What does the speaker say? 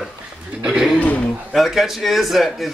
Okay. Now the catch is that